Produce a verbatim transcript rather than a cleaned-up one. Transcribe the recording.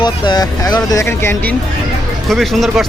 এগারোতে দেখেন ক্যান্টিন খুবই সুন্দর করছে।